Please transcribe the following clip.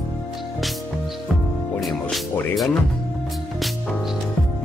Ponemos orégano.